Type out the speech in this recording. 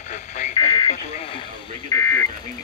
We have interrupted our regular programming.